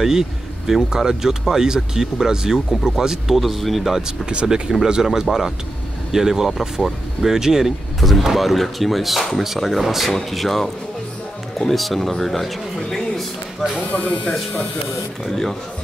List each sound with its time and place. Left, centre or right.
0.0 s speech: centre
4.3 s speech: right
8.0 s speech: centre
13.9 s speech: left
15.2 s speech: centre